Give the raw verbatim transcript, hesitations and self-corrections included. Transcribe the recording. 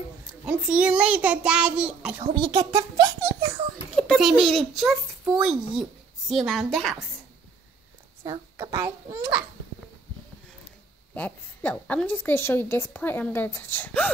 And see you later, Daddy. I hope you get the video. Because I made it just for you. See you around the house. So, goodbye. Mwah. That's, no, I'm just going to show you this part. I'm going to touch.